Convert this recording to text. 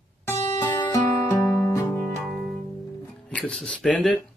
You could suspend it.